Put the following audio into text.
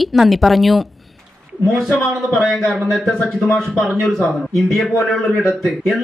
നന്ദി പറഞ്ഞു. മോശമാണെന്ന് പറയാൻ കാരണം നേരത്തെ സച്ചിത് മാഷ് പറഞ്ഞൊരു സാധനം, ഇന്ത്യയെ പോലെയുള്ള ഒരിടത്ത്.